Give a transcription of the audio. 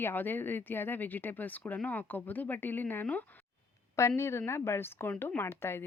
ಯಾವುದೇ ರೀತಿಯಾದ ವೆಜಿಟೇಬಲ್ಸ್ ಕೂಡ ಹಾಕ್ಕೋಬೋದು, ಬಟ್ ಇಲ್ಲಿ ನಾನು ಪನ್ನೀರನ್ನು ಬಳಸ್ಕೊಂಡು ಮಾಡ್ತಾಯಿದ್ದೀನಿ.